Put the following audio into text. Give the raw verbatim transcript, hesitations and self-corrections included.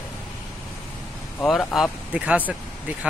और आप दिखा सक दिखा।